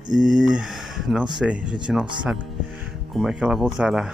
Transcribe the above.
E não sei, a gente não sabe como é que ela voltará.